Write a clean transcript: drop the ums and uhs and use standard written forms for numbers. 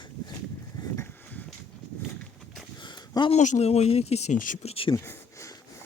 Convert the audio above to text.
А можливо, є якісь інші причини.